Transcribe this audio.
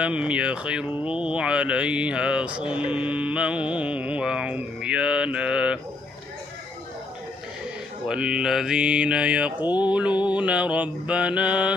يخروا عليها صما وعميانا. والذين يقولون ربنا.